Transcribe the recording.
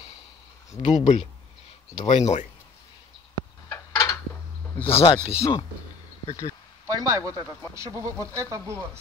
Дубль двойной. Запись. Ну, поймай вот этот, чтобы вот это было.